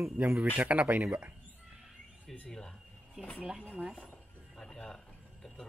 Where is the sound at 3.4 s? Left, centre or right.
Centre.